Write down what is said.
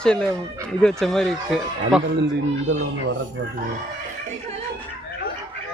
இது வச்ச மாதிரி இருக்கு. அந்த இந்த வந்து வர்றது பார்க்குது.